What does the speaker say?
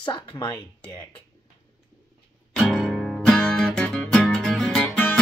Suck my dick.